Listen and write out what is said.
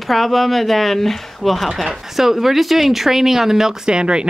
Problem, then we'll help out. So we're just doing training on the milk stand right